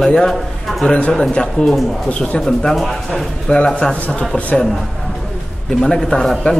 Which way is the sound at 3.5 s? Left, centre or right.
Centre.